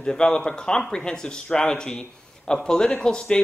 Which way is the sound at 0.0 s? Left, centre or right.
Centre.